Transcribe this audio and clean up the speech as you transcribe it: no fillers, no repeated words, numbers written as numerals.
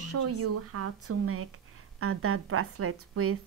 Show you how to make that bracelet with.